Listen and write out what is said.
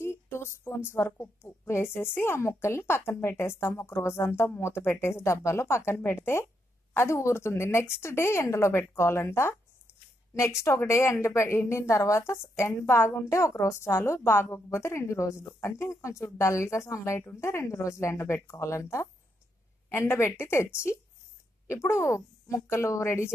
2 spoons వరకు ఉప్పు వేసేసి ఆ ముక్కల్ని పక్కన పెట్టేస్తాం. ఒక రోజంతా మూత పెట్టేసి డబ్బాలో పక్కన పెడితే అది ఊరుతుంది. నెక్స్ట్ డే ఎండలో పెట్టుకోవాలంట. నెక్స్ట్ ఒక డే ఎండిన తర్వాత ఎండ బాగుంటే ఒక రోజు చాలు, బాగోకపోతే 2 రోజులు, అంటే కొంచెం డల్గా సన్లైట్ ఉంటే 2 రోజులు ఎండబెట్టుకోవాలంట. ఎండబెట్టి తెచ్చి ఇప్పుడు ముక్కలు రెడీ.